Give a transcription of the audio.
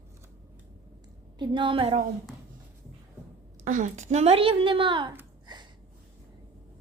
Під номером. Ага, тут номерів нема.